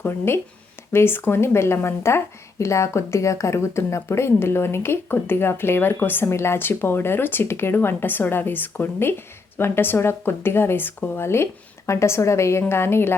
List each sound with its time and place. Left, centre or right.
0.0 s speech: left